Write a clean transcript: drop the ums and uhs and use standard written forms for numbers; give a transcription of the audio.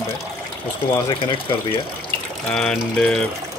है उसको वहाँ से कनेक्ट कर दिया। एंड।